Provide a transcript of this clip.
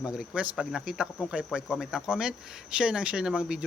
Mag-request. Pag nakita ko pong kayo po ay comment ng comment, share ng share ng mga video.